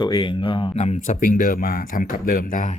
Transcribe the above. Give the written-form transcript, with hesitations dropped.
ตัวเองก็นำสปริงเดิมมาทำกับเดิมได้